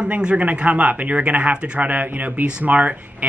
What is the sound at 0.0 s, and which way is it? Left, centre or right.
Speech, right.